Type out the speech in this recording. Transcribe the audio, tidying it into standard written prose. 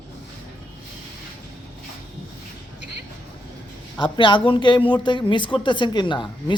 আপনি আগুনকে এই মুহূর্তে মিস করতেছেন কি না? মিস।